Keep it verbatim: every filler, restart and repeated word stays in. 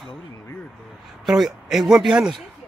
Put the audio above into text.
Loading weird though. Pero it went behind us.